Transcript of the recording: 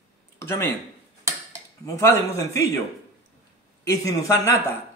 Escúchame, muy fácil, muy sencillo. Y sin usar nata.